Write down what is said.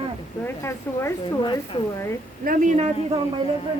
สวยค่ะสวยสวยสวย แล้วมีนาทีทองใบเล็กด้วย